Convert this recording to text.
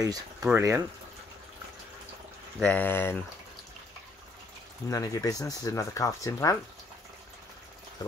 Brilliant. Then, none of your business is another carpeting plant.